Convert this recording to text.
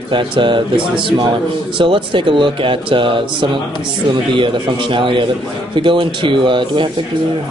That this is smaller. So let's take a look at some of the functionality of it. If we go into, do we have to do?